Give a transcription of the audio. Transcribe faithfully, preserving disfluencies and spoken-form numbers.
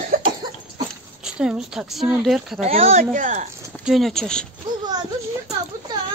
Чито имрӯз таксимон дер карда. Ҷойночаш.